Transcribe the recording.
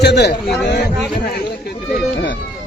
ಅದ.